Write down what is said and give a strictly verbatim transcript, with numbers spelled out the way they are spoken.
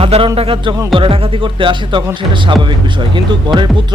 সাধারণ ডাকাত যখন ঘরে ডাকাতি করতে আসে তখন সেটা স্বাভাবিক বিষয়, কিন্তু ঘরের পুত্র।